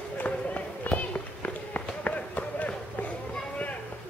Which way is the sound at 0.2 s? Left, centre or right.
Left.